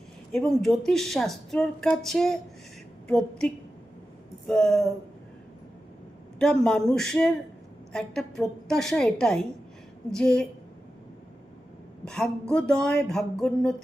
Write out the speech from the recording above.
এবং জ্যোতিষশাস্ত্রর কাছে প্রত্যেকটা মানুষের একটা প্রত্যাশা এটাই যে ভাগ্যোদয়, ভাগ্যোন্নতি।